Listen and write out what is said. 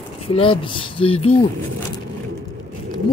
في الحبس زيدوه.